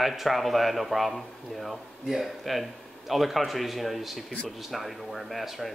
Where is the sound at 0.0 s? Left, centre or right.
Centre.